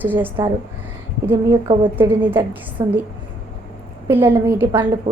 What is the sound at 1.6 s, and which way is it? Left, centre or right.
Speech, right.